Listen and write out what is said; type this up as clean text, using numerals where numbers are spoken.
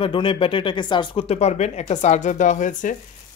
ড্রোনের ব্যাটারিটাকে চার্জ করতে পারবেন, একটা চার্জার দেওয়া হয়েছে।